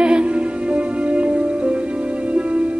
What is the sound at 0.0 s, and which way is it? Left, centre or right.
Music, right.